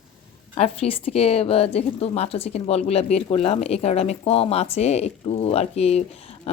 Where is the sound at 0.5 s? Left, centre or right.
Left.